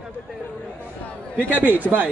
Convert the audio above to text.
Fica beat, vai.